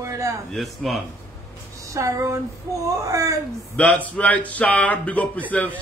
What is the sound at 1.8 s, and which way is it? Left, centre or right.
Speech, right.